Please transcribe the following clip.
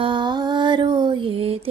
ಬಾರೋ.